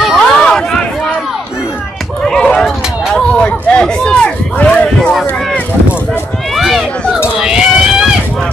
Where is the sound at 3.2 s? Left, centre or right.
Centre.